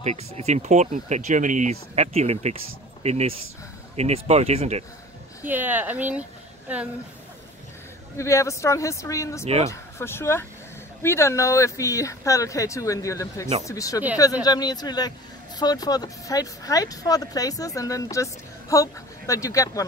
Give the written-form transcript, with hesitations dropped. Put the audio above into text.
Olympics. It's important that Germany is at the Olympics in this boat, isn't it? Yeah, I mean, we have a strong history in the sport, for sure. We don't know if we paddle K2 in the Olympics, No. to be sure, because in Germany it's really like fight for the places and then just hope that you get one.